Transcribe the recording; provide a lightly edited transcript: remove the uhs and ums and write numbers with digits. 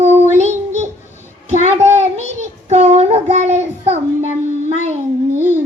കൂലിങ്കി കടമിരിക്കോണുകളിൽ സ്വപ്നം മയങ്ങി.